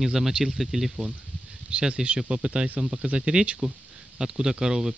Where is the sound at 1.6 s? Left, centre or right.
Right.